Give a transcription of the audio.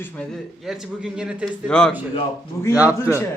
Düşmedi. Gerçi bugün gene test ettim Yok. Bir şey. Bugün yaptı. Yaptığım şey.